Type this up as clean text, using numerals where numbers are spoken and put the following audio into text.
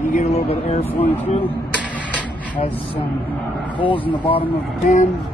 You get a little bit of air flowing through. Has some holes in the bottom of the pan.